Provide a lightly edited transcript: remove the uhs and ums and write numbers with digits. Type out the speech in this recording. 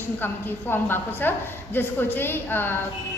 Committee firm भएको छ, जसको चाहिँ।